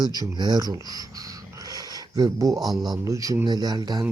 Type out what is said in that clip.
Cümleler oluşur. Ve bu anlamlı cümlelerden